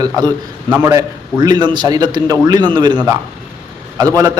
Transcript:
അത് നമ്മുടെ ഉള്ളിൽ നിന്ന്, ശരീരത്തിന്റെ ഉള്ളിൽ നിന്ന് വരുന്നതാണ്. അതുപോലെ.